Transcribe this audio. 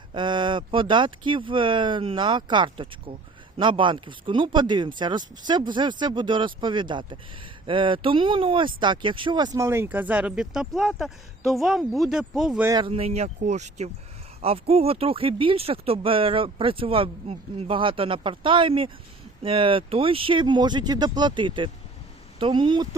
Податків на карточку, на банківську. Ну, подивимося, все буду розповідати. Тому, ну, ось так, якщо у вас маленька заробітна плата, то вам буде повернення коштів. А в кого трохи більше, хто працював багато на part-time і, той ще й може і доплатити. Тому.